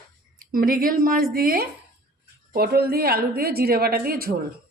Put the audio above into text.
মৃগেল মাছ দিয়ে, পটল দিয়ে, আলু দিয়ে, জিরে বাটা দিয়ে ঝোল।